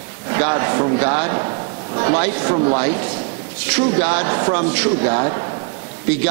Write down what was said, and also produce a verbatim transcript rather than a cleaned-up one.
God from God, light from light, true God from true God, begotten.